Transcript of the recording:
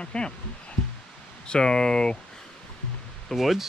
Camp. So the woods.